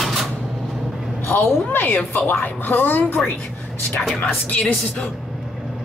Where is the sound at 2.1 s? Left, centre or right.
Left.